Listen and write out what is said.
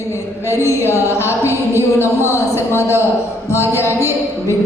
Very happy ನೀವು ನಮ್ಮ ಸಿನಿಮಾದ ಭಾಗಿಯಾಗಿ. ಬಿಗ್.